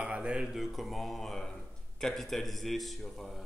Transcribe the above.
Parallèle de comment capitaliser sur